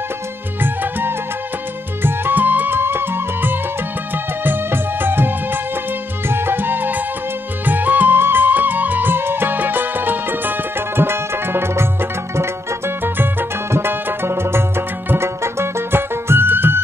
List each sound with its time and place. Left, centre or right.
0.6 s music: right